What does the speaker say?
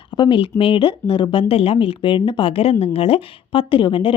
അപ്പോൾ milk made നിർബന്ധമില്ല. Milk മെയ്ഡിന് പകരം നിങ്ങൾ 10 രൂപേന്റെ.